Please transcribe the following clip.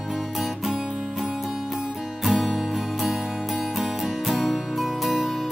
(no speech)